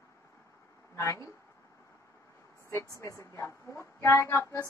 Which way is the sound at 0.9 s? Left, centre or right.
Left.